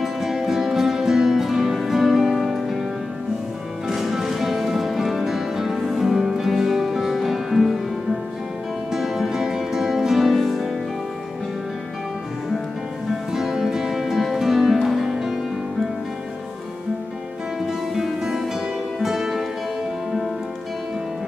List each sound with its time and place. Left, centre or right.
0.0 s music: centre
3.9 s music: centre
13.1 s music: centre
17.6 s music: centre